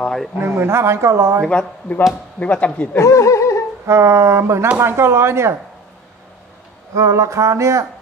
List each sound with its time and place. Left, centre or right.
0.4 s speech: right
1.4 s speech: centre
2.4 s a man's voice: left
3.0 s speech: left
3.8 s speech: right
7.0 s a sound: right